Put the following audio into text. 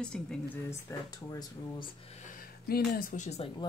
Interesting thing is that Taurus rules Venus, which is like